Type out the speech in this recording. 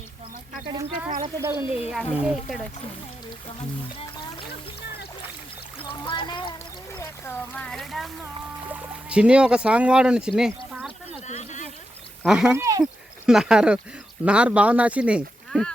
అక్కడ ఇంకా చాలా పెద్దగా ఉంది, అందుకే ఇక్కడ వచ్చింది. చిన్ని ఒక సాంగ్ వాడండి చిన్ని. ఆహా, నారు నారు బాగుందా చిన్ని?